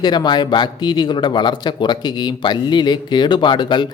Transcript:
ഹാനികരമായ ബാക്ടീരിയകളുടെ വളർച്ച കുറയ്ക്കുകയും പല്ലിലെ കേടുപാടുകൾ